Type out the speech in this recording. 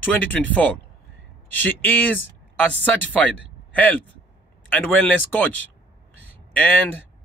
2024. She is a certified health and wellness coach and